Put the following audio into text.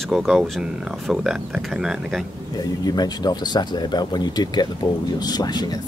Score goals, and I felt that that came out in the game. Yeah, you mentioned after Saturday about when you did get the ball, you're slashing it.